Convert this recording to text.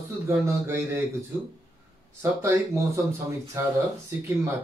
प्रस्तुत गर्न गइरहेको छु साप्ताहिक मौसम समीक्षा र सिक्किममा।